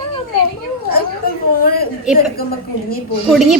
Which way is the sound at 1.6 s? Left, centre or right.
Left.